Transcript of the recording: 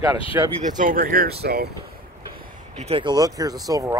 Got a Chevy that's over here, so you take a look. Here's a Silverado.